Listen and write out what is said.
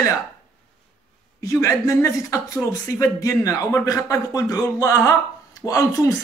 يجيو عندنا الناس يتاثروا بالصفات ديالنا. عمر بن الخطاب يقول ادعوا الله وأنتم.